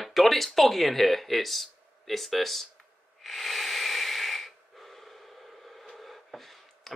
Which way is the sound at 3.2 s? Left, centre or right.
Centre.